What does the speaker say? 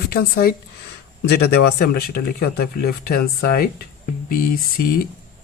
Left hand side যেটা দেওয়া আছে আমরা সেটা লিখি, অর্থাৎ left hand side BC.